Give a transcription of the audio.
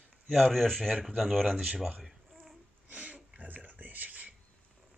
Yavruya şu Herkül'den doğuran dişi bakıyor. Nazara değişik.